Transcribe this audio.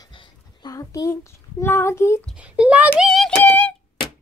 Luggage, luggage, luggage.